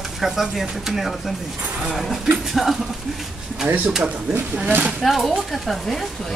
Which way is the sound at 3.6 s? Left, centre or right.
Right.